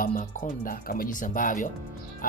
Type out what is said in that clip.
Makonda kama jinsi ambavyo.